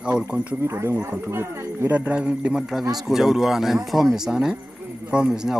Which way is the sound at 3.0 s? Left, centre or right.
Centre.